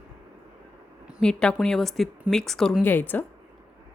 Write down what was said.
मीठ टाकून व्यवस्थित मिक्स करून घ्यायचं.